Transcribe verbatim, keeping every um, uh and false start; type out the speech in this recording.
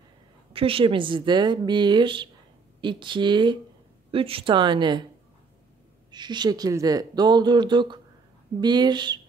Köşemizi de bir, iki, üç tane şu şekilde doldurduk. bir.